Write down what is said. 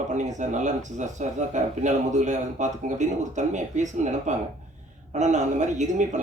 பண்ணீங்க சார், நல்லா இருந்துச்சு sir, sir sir பின்னால் முதுகில் வந்து பார்த்துக்குங்க அப்படின்னு ஒரு தன்மையாக பேசணும்னு நினைப்பாங்க. ஆனால் நான் அந்த மாதிரி எதுவுமே பண்ணல.